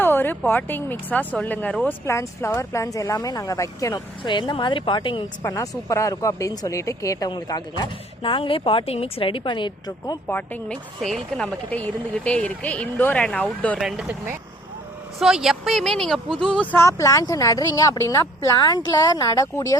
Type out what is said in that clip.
ஒரு பாட்டிங் மிக்ஸாக சொல்லுங்கள். Rose plants, flower plants எல்லாமே நாங்கள் வைக்கணும். ஸோ எந்த மாதிரி பாட்டிங் மிக்ஸ் பண்ணால் சூப்பராக இருக்கும் அப்படின்னு சொல்லிட்டு கேட்டவங்களுக்காகங்க நாங்களே potting mix ready பண்ணிகிட்ருக்கோம். பாட்டிங் மிக்ஸ் சேலுக்கு நம்மக்கிட்ட இருந்துக்கிட்டே இருக்குது, indoor and outdoor ரெண்டுத்துக்குமே. ஸோ எப்பயுமே நீங்கள் புதுசாக பிளான்ட் நடுறீங்க அப்படின்னா பிளான்ட்டில் நடக்கூடிய